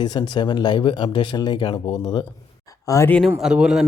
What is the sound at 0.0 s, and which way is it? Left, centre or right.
Speech, left.